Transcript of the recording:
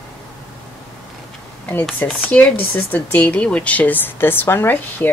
And it says here, this is the daily, which is this one right here.